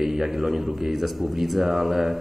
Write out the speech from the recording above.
Jagiellonii drugiej zespół w lidze, ale